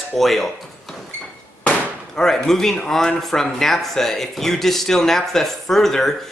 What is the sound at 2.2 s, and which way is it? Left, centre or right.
A man's voice, centre.